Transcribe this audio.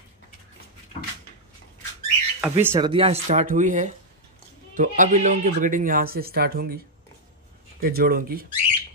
अभी सर्दियां स्टार्ट हुई है तो अब इन लोगों की ब्रीडिंग यहाँ से स्टार्ट होंगी के जोड़ों की।